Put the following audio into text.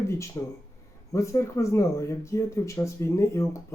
Вічного, бо церква знала, як діяти в час війни і окупації.